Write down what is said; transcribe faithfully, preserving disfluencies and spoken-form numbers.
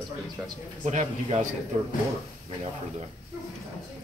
That's pretty special. What happened to you guys in the third quarter? I mean, after the